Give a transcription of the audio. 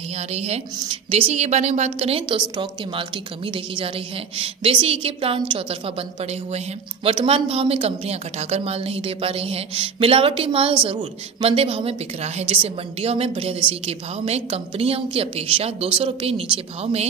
नहीं आ रही है। देसी के बारे में बात करें तो स्टॉक के माल की कमी देखी जा रही है। देसी के प्लांट चौतरफा बंद पड़े हुए हैं। वर्तमान भाव में कंपनियां घटाकर माल नहीं दे पा रही हैं। मिलावटी माल जरूर मंदे भाव में बिक रहा है, जिससे मंडियों में बढ़िया देसी के भाव में कंपनियों की अपेक्षा 200 रुपये नीचे भाव में।